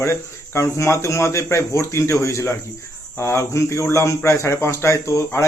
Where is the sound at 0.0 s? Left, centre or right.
Left.